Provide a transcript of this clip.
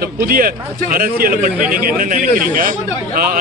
புதிய அரசியலை பற்றி நீங்க என்ன நினைக்கிறீங்க?